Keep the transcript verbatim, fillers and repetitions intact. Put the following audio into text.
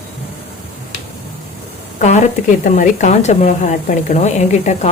காரத்துக்கு ஏற்ற மாதிரி காஞ்ச மிளகா ஆட் பண்ணிக்கணும். என்கிட்ட.